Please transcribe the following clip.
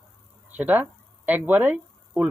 সেটা একবারেই।